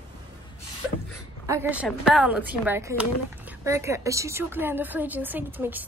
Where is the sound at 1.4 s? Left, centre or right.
Centre.